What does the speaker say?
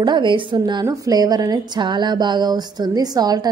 కూడా వేస్తున్నాను. ఫ్లేవర్ అనేది చాలా బాగా వస్తుంది. సాల్ట్.